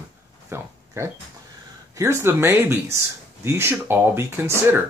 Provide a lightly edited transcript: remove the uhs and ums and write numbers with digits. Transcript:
film. Okay? Here's the maybes. These should all be considered.